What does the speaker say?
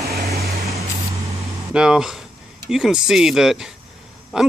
Now, you can see that I'm